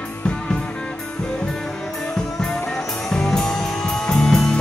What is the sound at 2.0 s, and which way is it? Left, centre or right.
Music, centre.